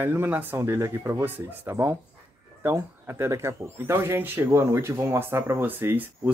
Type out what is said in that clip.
A iluminação dele aqui pra vocês, tá bom? Então, até daqui a pouco. Então, gente, chegou a noite, vou mostrar pra vocês os